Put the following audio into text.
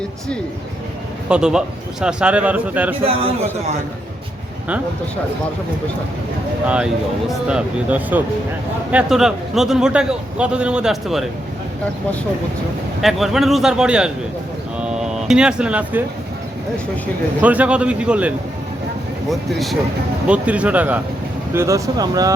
দিচ্ছি। কত? 1250, 1300? হ্যাঁ, 50 60, 1250 60। এই অবস্থা প্রিয় দর্শক, এতটা নতুন ভুট্টা কতদিনের মধ্যে আসতে পারে? এক মাস সর্বোচ্চ। এক মাস, মানে রোজার পরই আসবে। কিনে আসছিলেন আজকে? সরিষা কত বিক্রি করলেন? 3200। 3200 টাকা। প্রিয় দর্শক, আমরা।